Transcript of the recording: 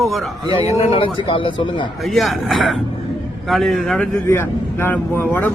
ஐயா, என்ன நடந்துச்சு காலைல சொல்லுங்க. ஐயா, காலையில் நடந்தது, நான் உடம்பு.